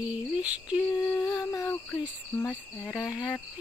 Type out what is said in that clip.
We wish you a Merry Christmas and a Happy.